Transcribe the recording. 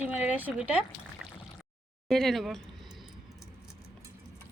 ডিমের রেসিপিটা। ঢেলে নেব।